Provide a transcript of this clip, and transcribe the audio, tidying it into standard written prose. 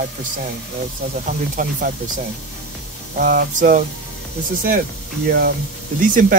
That's 125%. So this is it. The lithium.